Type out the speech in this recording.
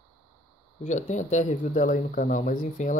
Eu já tenho até a review dela aí no canal, mas enfim, ela